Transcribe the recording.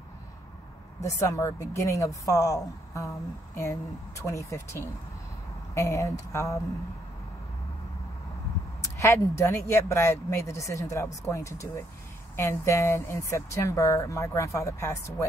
the summer, beginning of fall in 2015. And hadn't done it yet, but I had made the decision that I was going to do it. And then in September, my grandfather passed away.